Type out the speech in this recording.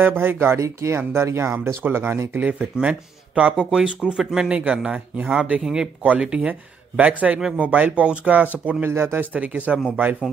है भाई गाड़ी के अंदर या आर्मरेस्ट को लगाने के लिए फिटमेंट, तो आपको कोई स्क्रू फिटमेंट नहीं करना है। यहाँ आप देखेंगे क्वालिटी है। बैक साइड में मोबाइल पाउच का सपोर्ट मिल जाता है। इस तरीके से आप मोबाइल फ़ोन।